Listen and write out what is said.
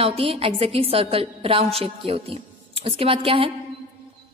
होती हैं? Exactly circle round shape की होती हैं। उसके बाद क्या है?